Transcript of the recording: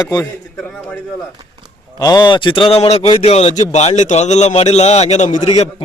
ಚಿತ್ರಾನ್ನ ಮಾಡಕ್ ಹೋಗಿದ್ವಿ. ಅವ್ನ ಅಜ್ಜಿ ಬಾಳ್ಲಿ ತೊಳೆದಿಲ್ಲ ಮಾಡಿಲ್ಲ. ಹಂಗೆ ನಮ್ಮ ಇದ್ರಿಗೆ.